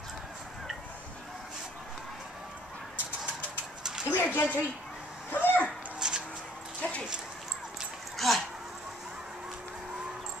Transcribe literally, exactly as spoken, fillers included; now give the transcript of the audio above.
Come here, Gentry. Come here. Gentry. Good.